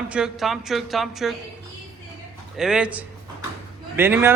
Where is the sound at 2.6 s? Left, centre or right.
Centre.